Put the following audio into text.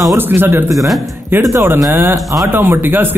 நான் ஒரு ஸ்கிரீன்ஷாட் எடுத்துக்கிறேன். எடுத்த உடனே ஆட்டோமேட்டிக்கா.